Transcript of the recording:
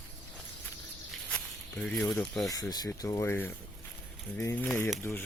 Періоду Першої світової війни є дуже.